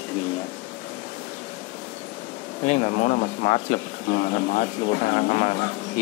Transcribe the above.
இல்லைங்கண்ணா, 3 மாதம் மார்ச்சில் போட்டிருக்கோங்க. மார்ச்சில் போட்டிருக்காங்க. ஆமாங்கண்ணா.